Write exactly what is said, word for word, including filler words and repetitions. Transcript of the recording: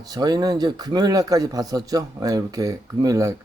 저희는 이제 금요일 날까지 봤었죠. 예, 이렇게 금요일 날.